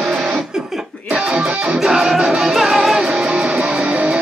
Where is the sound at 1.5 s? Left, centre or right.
Right.